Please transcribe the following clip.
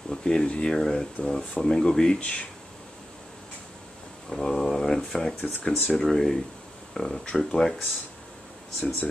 Located here at Flamingo Beach. In fact, it's considered a triplex since it